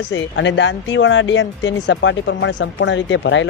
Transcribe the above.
છે અને દાંતીવાડા ડેમ તેની સપાટી પ્રમાણે સંપૂર્ણ રીતે ભરાયેલો.